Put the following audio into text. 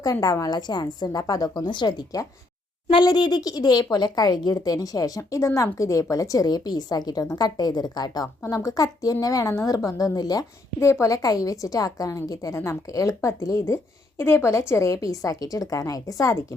ഒക്കെ ഉണ്ടാവാനുള്ള ചാൻസ് ഉണ്ട്. അപ്പോൾ അതൊക്കെ ഒന്ന് ശ്രദ്ധിക്കുക. നല്ല രീതിക്ക് ഇതേപോലെ കഴുകിയെടുത്തതിന് ശേഷം ഇത് നമുക്ക് ഇതേപോലെ ചെറിയ പീസാക്കിയിട്ടൊന്ന് കട്ട് ചെയ്തെടുക്കാം കേട്ടോ. അപ്പോൾ നമുക്ക് കത്തി തന്നെ വേണമെന്ന് നിർബന്ധമൊന്നുമില്ല. ഇതേപോലെ കൈ വെച്ചിട്ട് ആക്കുകയാണെങ്കിൽ തന്നെ നമുക്ക് എളുപ്പത്തിൽ ഇത് ഇതേപോലെ ചെറിയ പീസാക്കിയിട്ട് എടുക്കാനായിട്ട് സാധിക്കും.